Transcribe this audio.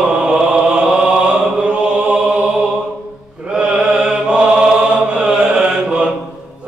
Κρεμάμενον.